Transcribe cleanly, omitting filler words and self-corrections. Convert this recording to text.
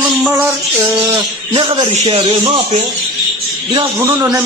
Numaralar ne kadar işe yarıyor, ne yapıyor? Biraz bunun önemi.